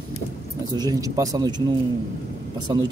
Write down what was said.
Mas hoje a gente passa a noite num. Passa a noite.